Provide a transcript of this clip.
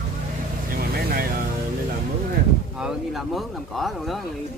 Nhưng mà mấy nay là đi làm mướn ha? Ờ, đi làm mướn, làm cỏ rồi đó.